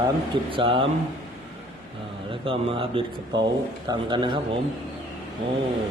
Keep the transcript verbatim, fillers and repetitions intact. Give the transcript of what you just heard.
ามจุดสาม อ่าแล้วก็มาอัปเดตกระเป๋าตังค์กันนะครับผม โอ้